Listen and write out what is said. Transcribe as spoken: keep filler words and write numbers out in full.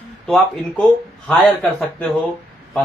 तो आप इनको हायर कर सकते हो।